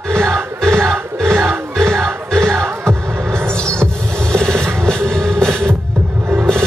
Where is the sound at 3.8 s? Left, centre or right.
Centre.